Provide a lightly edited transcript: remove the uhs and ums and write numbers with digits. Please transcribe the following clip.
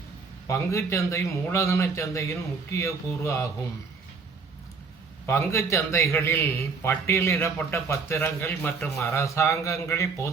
பங்குச் சந்தை மூலதனச் சந்தையின் முக்கிய கூறு ஆகும். பங்குச் சந்தைகளில் பட்டியலிடப்பட்ட பத்திரங்கள் மற்றும் அரசாங்கங்கள்.